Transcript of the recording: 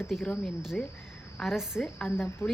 என்று அரசு அந்த புலி.